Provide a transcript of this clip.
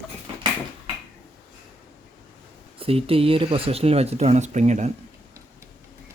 Seat ഈ ഒരു പൊസിഷനിൽ വെച്ചിട്ട് വേണം സ്പ്രിങ് ഇടാൻ.